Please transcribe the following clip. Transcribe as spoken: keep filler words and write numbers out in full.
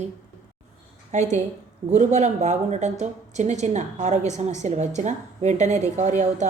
అయితే గురుబలం బాగుండటంతో చిన్న చిన్న ఆరోగ్య సమస్యలు వచ్చినా వెంటనే రికవరీ అవుతారు.